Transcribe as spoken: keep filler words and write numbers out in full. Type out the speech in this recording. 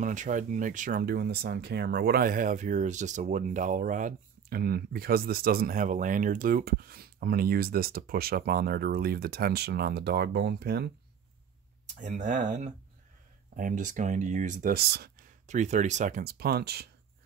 I'm gonna try to make sure I'm doing this on camera. What I have here is just a wooden dowel rod, and because this doesn't have a lanyard loop, I'm gonna use this to push up on there to relieve the tension on the dogbone pin. And then I'm just going to use this three thirty seconds punch.